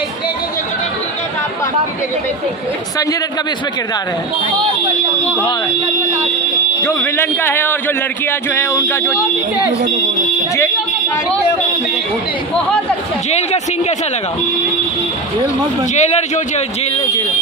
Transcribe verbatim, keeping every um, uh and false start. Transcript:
देखने की जगह पे ठीक है, बाप बाप की जगह पे ठीक है। संजय दत्त का भी इसमें किरदार है। बहुत बढ़िया, बहुत। जो विलन का है और जो लड़कियां जो है उनका जो जे, बहुत अच्छा। जेल का सीन कैसा लगा? जेल मस्त। जेलर जो जे, जेल जेल।